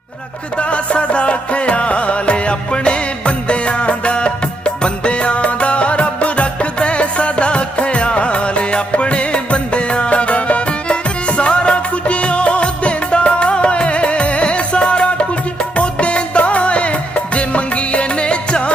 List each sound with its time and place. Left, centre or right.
0.7 s music: left